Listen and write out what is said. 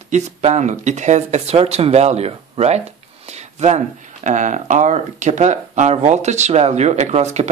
It's bounded. It has a certain value, right? Then our voltage value across